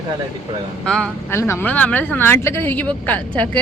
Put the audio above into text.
ആ അല്ല, നമ്മള് നമ്മുടെ നാട്ടിലൊക്കെ ശരിക്കും ഇപ്പൊ ചക്ക.